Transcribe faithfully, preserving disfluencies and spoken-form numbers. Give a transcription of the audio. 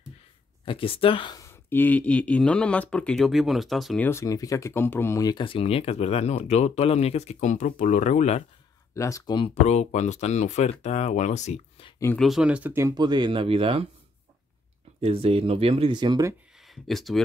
Aquí está. Y, y, y no nomás porque yo vivo en Estados Unidos significa que compro muñecas y muñecas, ¿verdad? No, yo todas las muñecas que compro por lo regular las compro cuando están en oferta o algo así. Incluso en este tiempo de Navidad, desde noviembre y diciembre, estuvieron